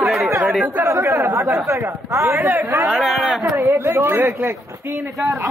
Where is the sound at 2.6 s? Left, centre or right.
Right.